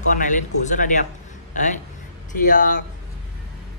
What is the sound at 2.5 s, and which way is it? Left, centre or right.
Speech, left.